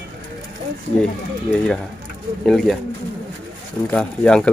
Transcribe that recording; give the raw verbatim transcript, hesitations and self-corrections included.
ये यही रहा, मिल गया इनका ये अंकल।